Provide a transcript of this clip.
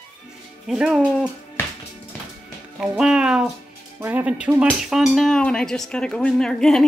Hello. Oh, wow. We're having too much fun now, and I just got to go in there again.